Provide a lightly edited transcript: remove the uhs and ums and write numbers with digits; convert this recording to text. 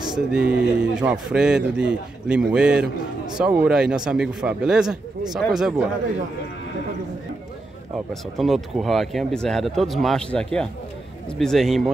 De João Alfredo, de Limoeiro. Só o ouro aí, nosso amigo Fábio, beleza? Só coisa boa. Ó, pessoal, tô no outro curral aqui, uma bezerrada, todos machos aqui, ó. Os bezerrinhos bons.